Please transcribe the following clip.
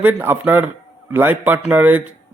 আপনার লাইফ পার্টনারের।